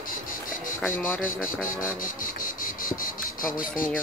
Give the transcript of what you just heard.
Кальмары заказали. По 8 евро.